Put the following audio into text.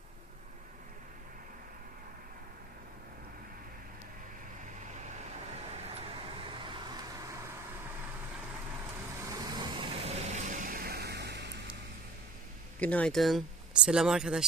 Günaydın. Selam arkadaşlar.